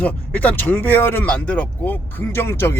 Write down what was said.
그래서 일단 정배열은 만들었고 긍정적인.